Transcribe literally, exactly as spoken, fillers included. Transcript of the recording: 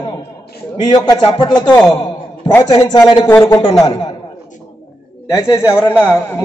మీ యొక్క చప్పట్లతో ప్రోత్సహించాలని కోరుకుంటున్నాను. దయచేసి ఎవరన్నా.